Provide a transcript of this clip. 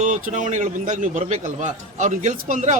ಚುನಾವಣೆಗಳು ಬಂದಾಗ ನೀವು ಬರಬೇಕಲ್ವಾ? ಅವ್ರನ್ನ ಗೆಲ್ಸ್ಕೊಂಡ್ರೆ.